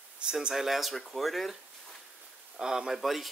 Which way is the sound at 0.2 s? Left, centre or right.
Right.